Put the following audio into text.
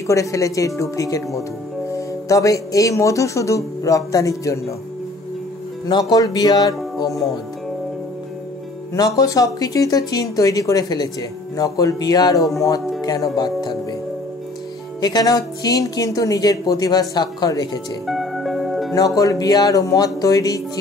করে ফেলেছে ডুপ্লিকেট মধু। তবে এই মধু শুধু রপ্তানির জন্য। নকল বিয়ার ও মদ, নকল সব কিছুই তো চীন তৈরি করে ফেলেছে, নকল বিয়ার ও মদ কেন বাদ থাকবে? এখানেও চীন কিন্তু নিজের প্রতিভার স্বাক্ষর রেখেছে। নকল বিয়ার ও মদ তৈরি।